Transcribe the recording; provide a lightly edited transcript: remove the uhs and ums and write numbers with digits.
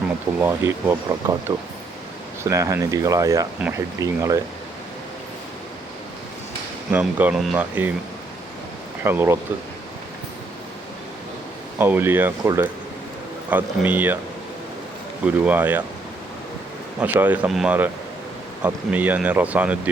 വറഹ്മത്തുള്ളാഹി വബറകാതുഹു. സ്നേഹനിധികളായ മുഹിബ്ബീങ്ങളെ, നാം കാണുന്ന ഈ ഹളുറത്ത് ഔലിയാക്കളുടെ ആത്മീയ ഗുരുവായ മശായിഖന്മാരെ ആത്മീയ നിറസാന്നിധ്യം.